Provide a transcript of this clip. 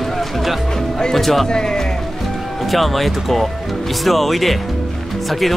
こんにちは。こんにちは。おキャンマエとこ一度はおいで。酒。